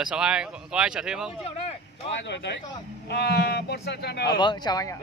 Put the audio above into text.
62 có ai trả thêm không? Có ai rồi đấy. À, vâng, chào anh ạ.